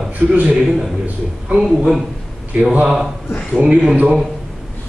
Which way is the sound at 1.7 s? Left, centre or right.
Centre.